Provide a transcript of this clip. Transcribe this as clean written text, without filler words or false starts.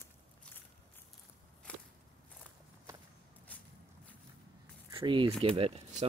Trees give it so